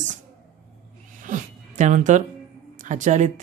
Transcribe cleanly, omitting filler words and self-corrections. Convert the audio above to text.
त्यानंतर हातचे आले.